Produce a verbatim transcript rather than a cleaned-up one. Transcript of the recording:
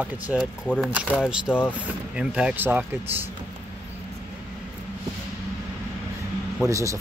Socket set, quarter inch drive stuff, impact sockets. What is this, a